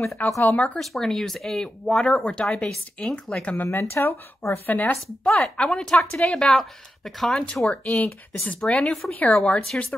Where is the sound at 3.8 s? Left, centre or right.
Left.